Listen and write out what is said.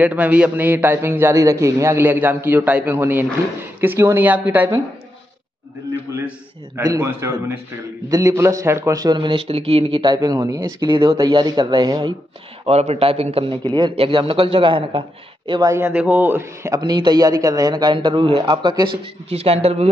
Date में भी अपनी टाइपिंग जारी रखी है। अगले एग्जाम की जो टाइपिंग होनी है इनकी, किसकी होनी है आपकी typing? Delhi police head constable ministerial की। Delhi police head constable ministerial की इनकी टाइपिंग होनी है। इसके लिए देखो तैयारी कर रहे हैं भाई, और अपनी टाइपिंग करने के लिए एग्जाम निकल चुका है इनका। ये भाई यहाँ देखो अपनी तैयारी कर रहे हैं, इनका इंटरव्यू है। आपका किस चीज़ का इंटरव्यू है?